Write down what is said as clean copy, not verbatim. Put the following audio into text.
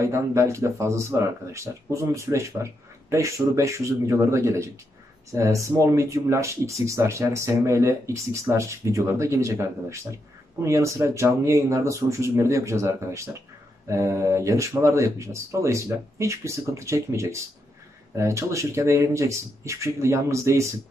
Aydan belki de fazlası var arkadaşlar. Uzun bir süreç var. 5 soru 5 çözüm videoları da gelecek. Small, Medium, Large, XX Large yani SML, XX Large videoları da gelecek arkadaşlar. Bunun yanı sıra canlı yayınlarda soru çözümleri de yapacağız arkadaşlar. Yarışmalar da yapacağız. Dolayısıyla hiçbir sıkıntı çekmeyeceksin. Çalışırken eğleneceksin. Hiçbir şekilde yalnız değilsin.